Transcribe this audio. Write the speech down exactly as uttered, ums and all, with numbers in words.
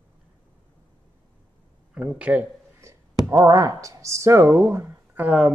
Okay. All right. So, um,